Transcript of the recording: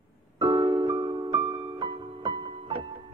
(no speech)